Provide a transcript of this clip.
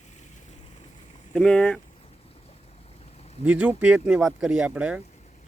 તમે બીજું પિયતની વાત કરીએ આપણે.